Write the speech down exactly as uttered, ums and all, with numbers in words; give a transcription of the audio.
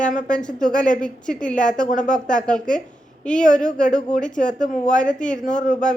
ക്ഷേമ പെൻഷൻ തുക ലഭിച്ചിട്ടില്ലാത്ത ഗുണഭോക്താക്കൾക്ക് ഈ ഒരു ഗഡു കൂടി ചേർത്ത് മൂവായിരത്തി ഇരുന്നൂറ് രൂപ.